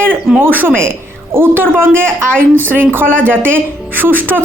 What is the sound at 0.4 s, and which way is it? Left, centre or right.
A woman's voice, right.